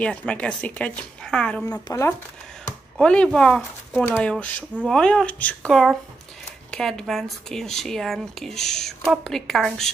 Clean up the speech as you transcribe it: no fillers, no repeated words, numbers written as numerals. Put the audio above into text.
Ilyet megeszik egy 3 nap alatt. Oliva, olajos vajacska, kedvenc kis ilyen kis paprikánk.